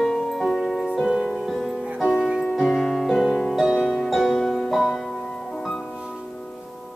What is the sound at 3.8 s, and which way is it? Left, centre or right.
Music, centre.